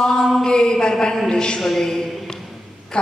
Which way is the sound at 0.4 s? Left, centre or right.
Centre.